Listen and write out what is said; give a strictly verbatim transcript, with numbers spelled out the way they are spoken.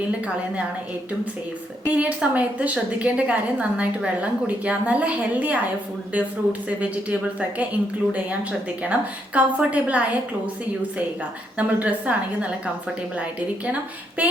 കളയുന്നതാണ് ഏറ്റവും safe. Period സമയത്ത് ശ്രദ്ധിക്കേണ്ട കാര്യം, നന്നായിട്ട് വെള്ളം കുടിക്കുക, നല്ല ഹെൽത്തി ആയ food, fruits, vegetables ഒക്കെ ഇൻക്ലൂഡ് ചെയ്യാൻ ശ്രദ്ധിക്കണം. കംഫർട്ടബിൾ ആയ ക്ലോത്ത്സ് യൂസ് ചെയ്യുക. നമ്മൾ ഡ്രസ്സ് ആണെങ്കിൽ നല്ല കംഫർട്ടബിൾ ആയിട്ടിരിക്കണം.